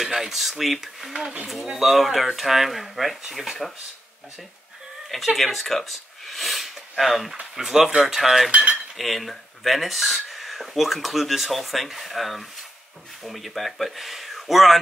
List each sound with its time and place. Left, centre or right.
0.0 s speech: centre
5.1 s speech: centre
8.5 s cutlery: right
8.9 s speech: centre